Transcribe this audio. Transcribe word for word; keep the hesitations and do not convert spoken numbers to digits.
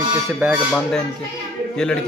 कैसे बैग बंद है इनके। ये लड़की।